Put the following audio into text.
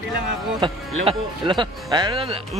Lang ako. Hello po. Hello. Ano?